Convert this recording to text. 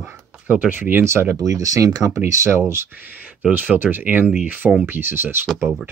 Filters for the inside, I believe the same company sells those filters and the foam pieces that slip over.